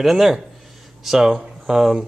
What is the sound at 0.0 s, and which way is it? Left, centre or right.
Speech, centre.